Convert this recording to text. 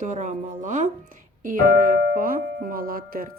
То ра мала і ре фа мала терція.